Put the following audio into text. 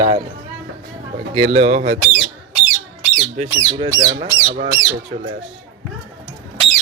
যায় না, বা গেলেও হয়তো খুব বেশি দূরে যায় না, আবার সে চলে আসে।